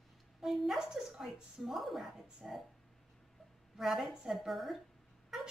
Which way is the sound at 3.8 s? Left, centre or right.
Centre.